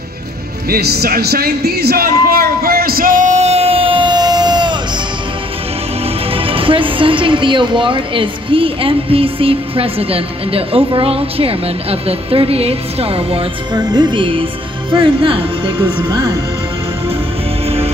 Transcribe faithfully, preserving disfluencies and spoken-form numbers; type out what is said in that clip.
Miss Sunshine Dizon for Versus! Presenting the award is P M P C President and the overall chairman of the thirty-eighth Star Awards for Movies, Fernan de Guzman.